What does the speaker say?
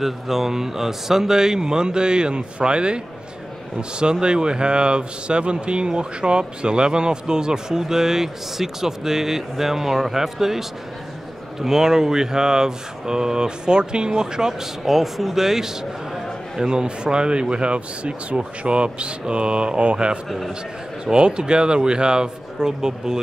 On Sunday, Monday, and Friday. On Sunday we have 17 workshops, 11 of those are full day, 6 of them are half days. Tomorrow we have 14 workshops, all full days. And on Friday we have 6 workshops, all half days. So altogether we have probably